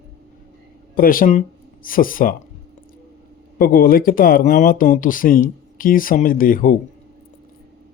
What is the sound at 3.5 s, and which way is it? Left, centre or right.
Speech, left.